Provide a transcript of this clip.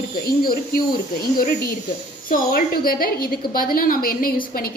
இருக்கு, இங்கே ஒரு Q இருக்கு, இங்கே ஒரு D இருக்கு. So all together இதுக்கு பதிலாக நம்ம என்ன யூஸ் பண்ணிக்கலாம்?